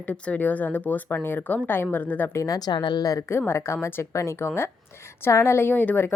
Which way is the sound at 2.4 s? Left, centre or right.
Left.